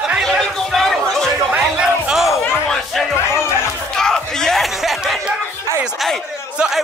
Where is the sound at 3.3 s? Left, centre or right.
Left.